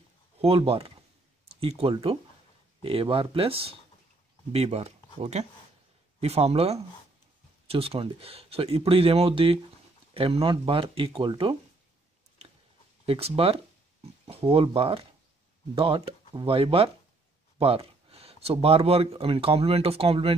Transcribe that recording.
Whole bar equal to A bar plus B bar. Okay, ఈ ఫామ్లో చూసుకోండి. So ఇప్పుడు ఇది ఏమవుద్ది, M naught bar equal to X bar whole bar dot Y bar bar. So bar bar, I mean complement of complement.